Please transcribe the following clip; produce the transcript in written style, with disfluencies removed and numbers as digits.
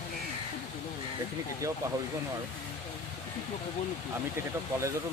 সেইখিনি কেতিয়াও পাহৰিব নোৱাৰোঁ। আমি তেখেতক কলেজতো।